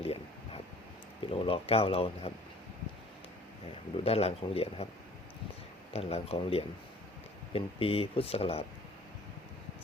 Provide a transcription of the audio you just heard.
เหรียญนะครับเป็นองค์ร9เรานะครับ ดูด้านหลังของเหรียญครับ ด้านหลังของเหรียญ เป็นปีพุทธศักราช